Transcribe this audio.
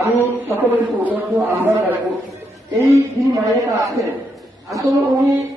আমি সকলের উদাত্ত আহ্বান রাখবো, এই যিনি মাইয়াটা আছেন, আসলে উনি।